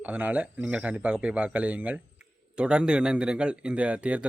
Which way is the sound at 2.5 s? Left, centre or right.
Right.